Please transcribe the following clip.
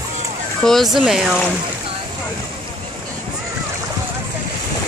Cozumel.